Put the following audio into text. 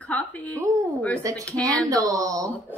Coffee? Ooh, or is the candle.